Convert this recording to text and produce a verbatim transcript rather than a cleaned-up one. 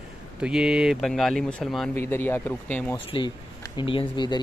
तो ये बंगाली मुसलमान भी इधर ही आकर रुकते हैं, मोस्टली इंडियंस भी इधर।